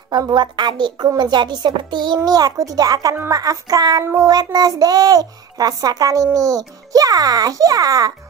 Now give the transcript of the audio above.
Membuat adikku menjadi seperti ini. Aku tidak akan memaafkanmu, Wednesday. Rasakan ini. Ya, ya.